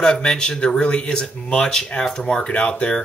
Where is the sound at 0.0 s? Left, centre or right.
Centre.